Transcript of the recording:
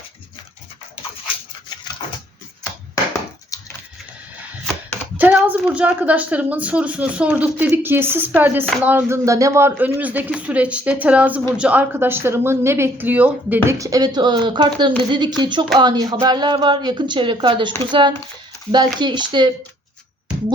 Terazi burcu arkadaşlarımın sorusunu sorduk. Dedik ki sis perdesinin ardında ne var? Önümüzdeki süreçte terazi burcu arkadaşlarımı ne bekliyor dedik. Evet, kartlarımda dedi ki çok ani haberler var. Yakın çevre, kardeş, kuzen. Belki işte.